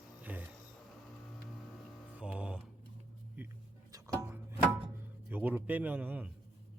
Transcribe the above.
예. 잠깐만. 요거를 빼면은.